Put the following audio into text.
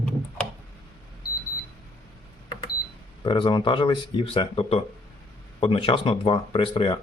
Перезавантажились, і все. Тобто одночасно два пристрої.